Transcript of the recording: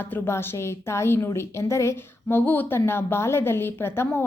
ಮಾತೃಭಾಷೆ, ತಾಯಿ ನುಡಿ ಎಂದರೆ ಮಗುವು ತನ್ನ ಬಾಲ್ಯದಲ್ಲಿ ಪ್ರಥಮ.